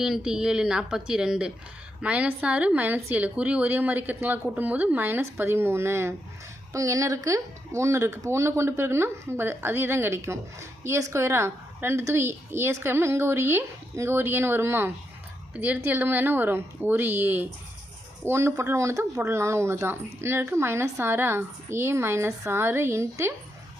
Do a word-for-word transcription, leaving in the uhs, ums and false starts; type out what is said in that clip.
Into ஏழு நாற்பத்தி ரெண்டு. மைனஸ் ஆறு மைனஸ் ஏழு, குறி ஒரே மாதிரி இருக்கிறதுனால கூட்டும்போது மைனஸ் பதிமூணு. இப்போ இங்கே என்ன இருக்குது? ஒன்று இருக்குது. இப்போ ஒன்று கொண்டு பெருக்குன்னா அதே தான் கிடைக்கும். ஏ ஸ்கொயரா? ரெண்டுத்துக்கும் ஏ ஸ்கொயர்னா இங்கே ஒரு ஏ, இங்கே ஒரு ஏன்னு வருமா? இது எடுத்து எழுதும்போது என்ன வரும்? ஒரு ஏ. ஒன்று போட்டாலும் ஒன்று தான், போடலனாலும் ஒன்று தான். என்ன இருக்குது? மைனஸ் ஆறா? ஏ மைனஸ் ஆறு இன்ட்டு.